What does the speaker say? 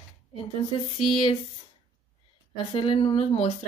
Entonces sí es hacerle en unos muestrarios.